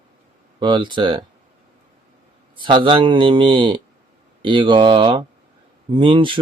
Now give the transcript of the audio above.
বলছে সাজাংনিমি ইগ মিনসু।